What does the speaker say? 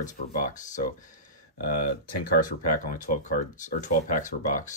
Per box. So 10 cards per pack, only 12 cards or 12 packs per box.